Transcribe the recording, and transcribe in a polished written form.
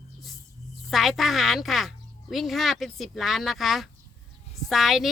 สายทหารค่ะ วิ่ง5เป็น10ล้านนะคะ สายนี้